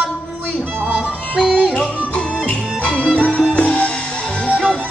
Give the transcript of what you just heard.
为何你用？